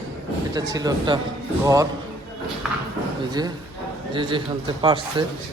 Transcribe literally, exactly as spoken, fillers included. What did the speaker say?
এটা ছিল একটা ঘর, এই যে যে যেখান থেকে পারছে।